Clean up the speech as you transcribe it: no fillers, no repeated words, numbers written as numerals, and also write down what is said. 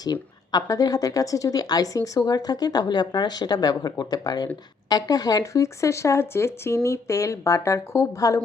আপনাদের হাতের কাছে যদি আইসিং সুগার থাকে তাহলে আপনারা সেটা ব্যবহার করতে পারেন। একটা হ্যান্ড হুইক্সের সাহায্যে চিনি, তেল, বাটার খুব ভালো।